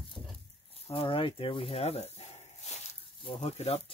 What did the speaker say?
All right, there we have it. We'll hook it up